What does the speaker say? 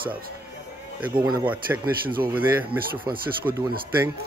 There go one of our technicians over there, Mr. Francisco, doing his thing.